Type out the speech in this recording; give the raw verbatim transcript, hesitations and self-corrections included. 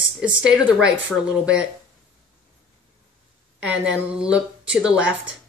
Stay to the right for a little bit and then look to the left.